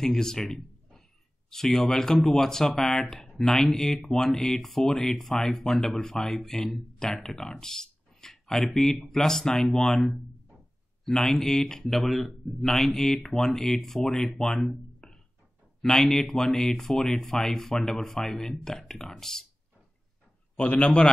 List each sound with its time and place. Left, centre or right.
0.0 s a man's voice: centre
14.4 s a sound: centre
15.8 s speech: centre
20.5 s a man's voice: centre